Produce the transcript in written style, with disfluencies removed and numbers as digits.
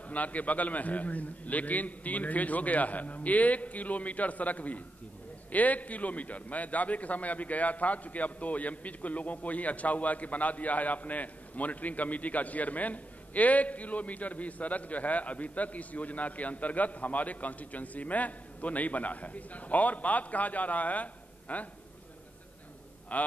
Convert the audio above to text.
पटना के बगल में है, लेकिन 3 फेज हो गया है। 1 किलोमीटर सड़क भी, 1 किलोमीटर, मैं दावे के समय अभी गया था, चूंकि अब तो एमपी के लोगों को ही अच्छा हुआ कि बना दिया है आपने मॉनिटरिंग कमेटी का चेयरमैन। 1 किलोमीटर भी सड़क जो है अभी तक इस योजना के अंतर्गत हमारे कॉन्स्टिट्यूएंसी में तो नहीं बना है। और बात कहा जा रहा है, है?